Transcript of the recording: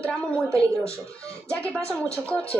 Tramo muy peligroso, ya que pasan muchos coches.